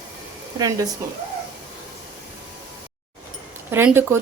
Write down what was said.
2 spoon. 2 கொதி.